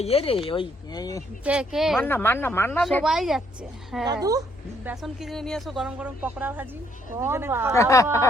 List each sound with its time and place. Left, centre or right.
0.0 s speech: centre
1.5 s a woman's voice: centre
4.0 s a woman's voice: centre
7.7 s speech: centre